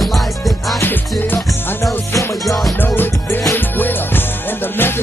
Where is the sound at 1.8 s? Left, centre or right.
Left.